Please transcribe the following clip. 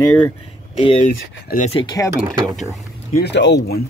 There is, let's say, cabin filter. Here's the old one.